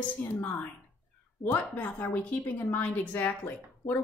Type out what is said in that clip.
In mind. What, Beth, are we keeping in mind exactly? What are